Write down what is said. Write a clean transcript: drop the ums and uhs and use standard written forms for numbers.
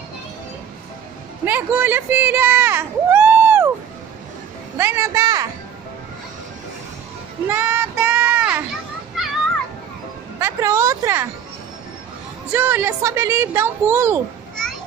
Mergulha, filha! Vai nadar! Nada! Vai pra outra! Júlia, sobe ali e dá um pulo.